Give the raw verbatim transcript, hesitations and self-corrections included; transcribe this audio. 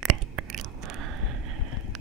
And relax.